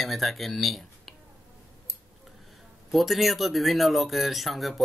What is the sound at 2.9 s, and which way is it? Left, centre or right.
Speech, centre.